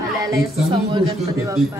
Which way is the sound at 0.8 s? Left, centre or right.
Centre.